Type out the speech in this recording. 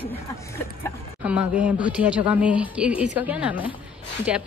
हम आ गए हैं भूतिया जगह में। इसका क्या नाम है?